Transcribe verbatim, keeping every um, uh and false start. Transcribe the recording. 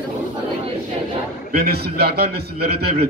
Ve nesillerden nesillere devredecek.